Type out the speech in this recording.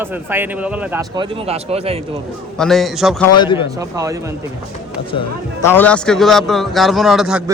আছে, চাইয়ে নিবো, দরকার হলে ঘাস খাওয়াই দিব, ঘাস খাওয়াই চাই নিতে পারবো। মানে সব খাওয়াই দিবেন? সব খাওয়াই দিবেন থেকে। আচ্ছা, তাহলে আজকে গুলো আপনার গারমোনাটা থাকবে।